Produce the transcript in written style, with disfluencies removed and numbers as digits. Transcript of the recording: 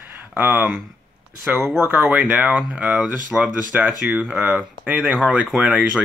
So we'll work our way down. Just love this statue. Anything Harley Quinn, I usually